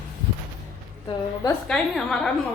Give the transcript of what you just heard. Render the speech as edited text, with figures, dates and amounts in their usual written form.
તો બસ કાંઈ નહીં, અમારા.